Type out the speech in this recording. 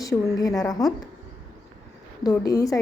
शिवून घेणार आहोत. दोन्ही साईड.